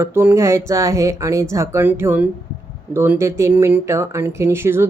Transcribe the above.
परतून घ्यायचा आहे आणि झाकण ठेवून 2 ते 3 मिनटं आणखीन शिजू.